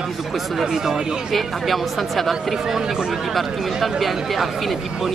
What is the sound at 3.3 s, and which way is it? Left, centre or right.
Speech, centre.